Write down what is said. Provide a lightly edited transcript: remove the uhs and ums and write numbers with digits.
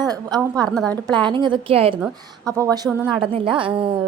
അവൻ പറഞ്ഞത്. അവന്റെ പ്ലാനിങ് ഇതൊക്കെയായിരുന്നു. അപ്പോൾ പക്ഷെ ഒന്നും നടന്നില്ല.